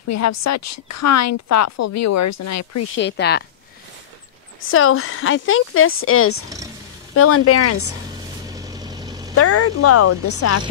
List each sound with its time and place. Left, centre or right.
0.1 s a woman's voice: left
3.0 s speech: left
4.6 s speech: left
8.5 s vehicle: centre
9.3 s speech: left